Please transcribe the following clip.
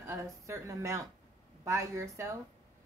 A certain amount by yourself.